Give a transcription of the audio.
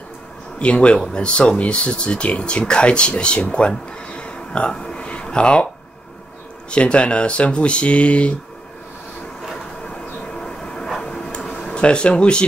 因为我们受名师指点，已经开启了玄关啊。好，现在呢，深呼吸，在深呼吸。